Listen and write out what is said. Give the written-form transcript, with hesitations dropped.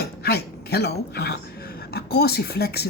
Hi, hello, haha. Ako si Flexi.